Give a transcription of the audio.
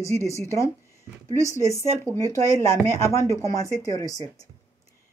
Jus de citron, plus le sel pour nettoyer la main avant de commencer tes recettes.